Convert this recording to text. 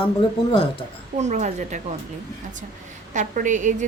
দাম পড়বে 15,000 টাকা। 15,000 টাকা অনলি। আচ্ছা, তারপরে এই যে।